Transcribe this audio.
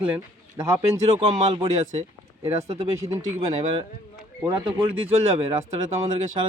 দেখলেন হাফ ইঞ্চিরও কম মাল পড়ে আছে। এই রাস্তা তো বেশি দিন টিকবে না। এবার ওরা তো করে দিয়ে চলে যাবে, রাস্তাটা তো আমাদেরকে সারা।